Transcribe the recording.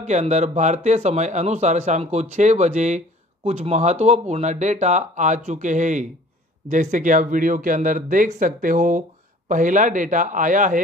के अंदर भारतीय समय अनुसार शाम को 6 बजे कुछ महत्वपूर्ण डेटा आ चुके हैं। जैसे कि आप वीडियो के अंदर देख सकते हो, पहला डेटा आया है।